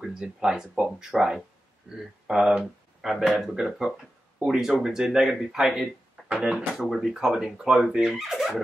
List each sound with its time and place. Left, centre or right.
0.2 s speech: centre